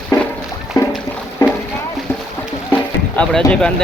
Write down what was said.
આપણે અજયભાઈ.